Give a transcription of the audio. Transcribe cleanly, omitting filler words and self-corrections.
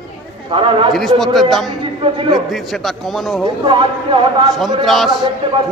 জিনিসপত্রের দাম বৃদ্ধি সেটা কমানো হোক, সন্ত্রাস।